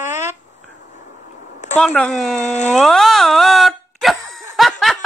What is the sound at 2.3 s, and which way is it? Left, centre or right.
Speech, left.